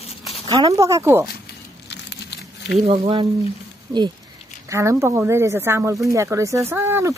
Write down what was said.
खाना पनि पकाएको हो? हे भगवान्, ए खाना पनि पकाउँदै रहेछ, चामल पनि ल्याएको रहेछ सानो।